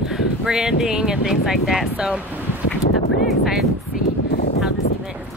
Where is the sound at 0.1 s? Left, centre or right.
Centre.